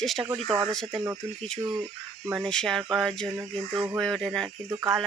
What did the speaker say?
চেষ্টা করি তোমাদের সাথে নতুন কিছু মানে শেয়ার করার জন্য, কিন্তু হয়ে ওঠে না। কিন্তু কাল।